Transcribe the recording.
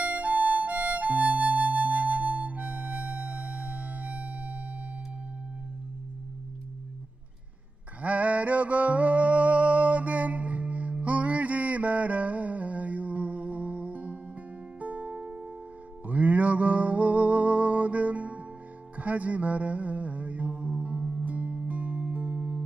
가려거든 울지 말아요. 울려거든 가지 말아요.